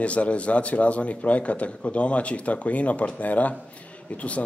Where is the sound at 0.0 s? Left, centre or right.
Left.